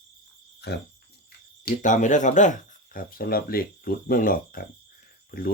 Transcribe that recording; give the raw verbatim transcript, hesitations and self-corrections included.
ครับ ติดตามไปได้อครับเด้อครับสำหรับเลขหลุดเมืองนอกครับเพิ่นหลุด